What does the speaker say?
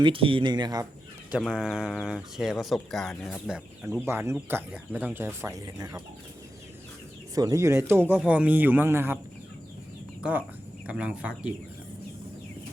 วิธีหนึ่งนะครับ จะมาแชร์ประสบการณ์นะครับ แบบอนุบาลลูกไก่อะไม่ต้องใช้ไฟเลยนะครับ ส่วนที่อยู่ในตู้ก็พอมีอยู่มั่งนะครับ ก็กำลังฟักอยู่นะครับ